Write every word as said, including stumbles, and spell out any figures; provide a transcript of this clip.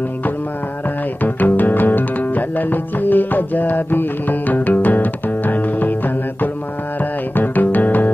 Gulmarai jaalallitii ajaabii ani tana gulmarai.